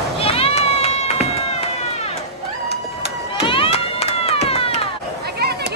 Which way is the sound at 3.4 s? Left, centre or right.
Centre.